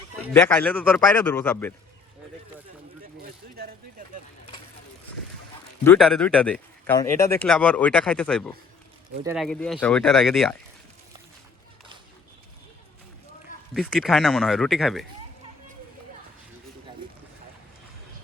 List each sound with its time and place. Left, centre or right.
0.3 s speech: centre
3.2 s a sound: right
5.8 s speech: centre
13.7 s speech: centre